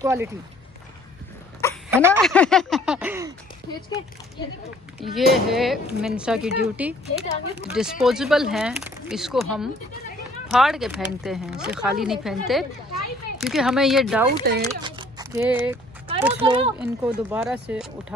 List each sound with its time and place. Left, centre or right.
0.0 s speech: centre
1.9 s speech: centre
5.0 s speech: centre
14.4 s speech: right
14.8 s speech: centre